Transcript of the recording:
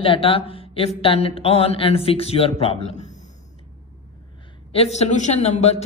Data, if turn it on and fix your problem. If solution number